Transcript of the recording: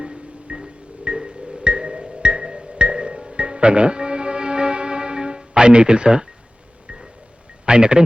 రంగా, ఆయన నీకు తెలుసా? ఆయన ఎక్కడైనా?